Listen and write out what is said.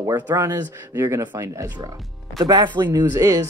Where Thrawn is, you're gonna find Ezra. The baffling news is,